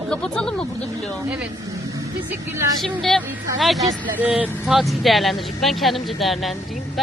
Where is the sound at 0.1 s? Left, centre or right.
Centre.